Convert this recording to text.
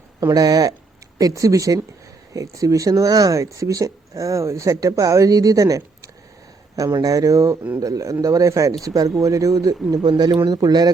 നമ്മുടെ എക്സിബിഷൻ ഒരു സെറ്റപ്പ് ആ ഒരു രീതിയിൽ തന്നെ നമ്മുടെ ഒരു എന്താ പറയുക, ഫാൻറ്റസി പാർക്ക് പോലൊരു ഇത്. ഇനിയിപ്പോൾ എന്തായാലും ഇവിടുന്ന് പിള്ളേരൊക്കെ.